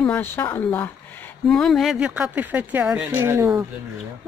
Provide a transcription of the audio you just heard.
ما شاء الله. المهم هذه القطيفه تاع 2000.